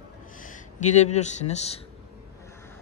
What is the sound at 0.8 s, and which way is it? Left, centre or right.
Speech, centre.